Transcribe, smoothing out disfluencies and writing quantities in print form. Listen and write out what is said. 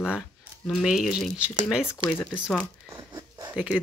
Lá no meio, gente, tem mais coisa, pessoal. Tem aquele